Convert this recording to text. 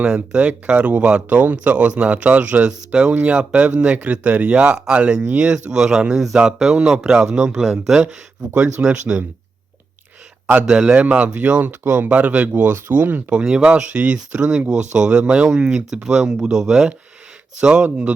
Planetę karłowatą, co oznacza, że spełnia pewne kryteria, ale nie jest uważany za pełnoprawną planetę w Układzie Słonecznym. Adele ma wyjątkową barwę głosu, ponieważ jej struny głosowe mają nietypową budowę, co